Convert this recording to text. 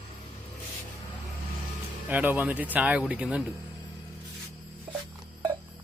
ഏടോ വന്നിട്ട് ചായ കുടിക്കുന്നുണ്ട്.